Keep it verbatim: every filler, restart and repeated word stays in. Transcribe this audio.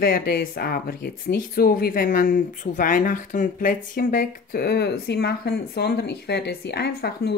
Werde es aber jetzt nicht so, wie wenn man zu Weihnachten Plätzchen backt, äh, sie machen, sondern ich werde sie einfach nur